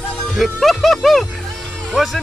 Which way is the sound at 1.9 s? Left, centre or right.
Centre.